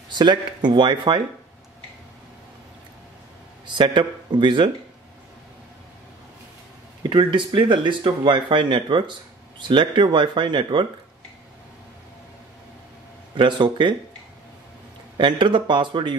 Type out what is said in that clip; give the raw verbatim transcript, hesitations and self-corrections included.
Select Wi-Fi, Setup Wizard. It will display the list of Wi-Fi networks. Select your Wi-Fi network, press OK. Enter the password.